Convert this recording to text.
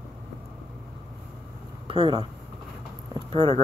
Peter. It's Peter.